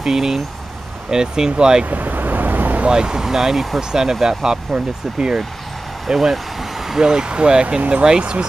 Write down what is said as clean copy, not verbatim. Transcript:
Feeding, and it seems like 90% of that popcorn disappeared. It went really quick, and the rice was